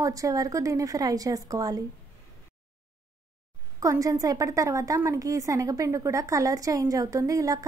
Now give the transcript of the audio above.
వచ్చే వరకు దీన్ని ఫ్రై చేసుకోవాలి. కొంచెం సేపటి తర్వాత మనకి శనగపిండి కూడా కలర్ చేంజ్ అవుతుంది. ఇలా.